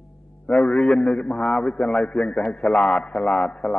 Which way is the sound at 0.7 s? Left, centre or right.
Centre.